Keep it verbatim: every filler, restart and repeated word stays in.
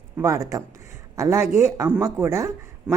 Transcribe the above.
వాడతాం. అలాగే అమ్మ కూడా.